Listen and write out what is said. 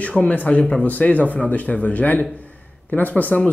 Como mensagem para vocês ao final deste evangelho, que nós possamos